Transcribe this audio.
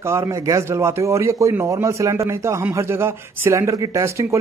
Car में gas डलवाते हुए। और ये कोई नॉर्मल सिलेंडर नहीं था, हम हर जगह सिलेंडर की टेस्टिंग को।